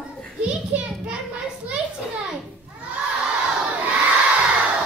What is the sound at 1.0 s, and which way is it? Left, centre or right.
Children playing, right.